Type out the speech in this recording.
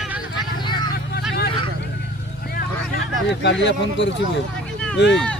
ଏ କାଲିଆ phone କରୁଛି ବୋ। ଏଇ।